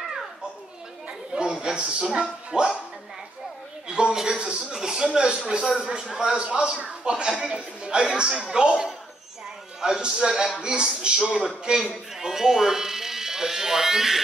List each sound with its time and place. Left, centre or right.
1.3 s speech: centre
3.8 s a man's voice: centre